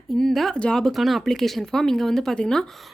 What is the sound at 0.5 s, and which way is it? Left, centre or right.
Speech, centre.